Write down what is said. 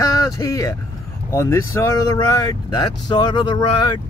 Cars here on this side of the road, that side of the road.